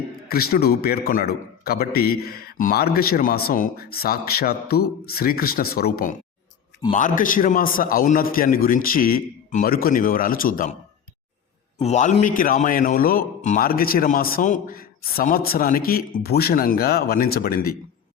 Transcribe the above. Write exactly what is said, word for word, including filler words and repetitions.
కృష్ణుడు పేర్కొన్నాడు. కాబట్టి మార్గశిర మాసం సాక్షాత్తు శ్రీకృష్ణ స్వరూపం. మార్గశిర మాస ఔన్నత్యాన్ని గురించి మరికొన్ని వివరాలు చూద్దాం. వాల్మీకి రామాయణంలో మార్గశిర మాసం సంవత్సరానికి భూషణంగా వర్ణించబడింది.